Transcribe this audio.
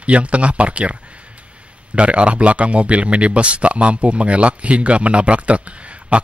yang tengah parkir. Dari arah belakang mobil minibus tak mampu mengelak hingga menabrak truk.